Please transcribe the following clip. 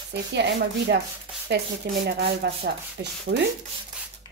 Seht ihr, einmal wieder fest mit dem Mineralwasser besprühen.